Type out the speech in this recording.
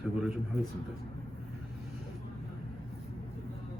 제거를 좀 하겠습니다.